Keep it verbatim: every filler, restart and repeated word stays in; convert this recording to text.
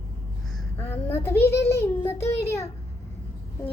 അന്നത്തെ വീഡിയോ അല്ല, ഇന്നത്തെ വീഡിയോ.